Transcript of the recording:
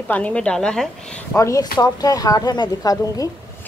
पानी में डाला है और ये सॉफ्ट है, हार्ड है, मैं दिखा दूंगी।